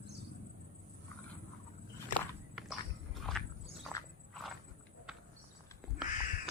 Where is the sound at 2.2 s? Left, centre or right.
Centre.